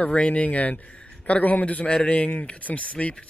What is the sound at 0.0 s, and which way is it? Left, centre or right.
Speech, left.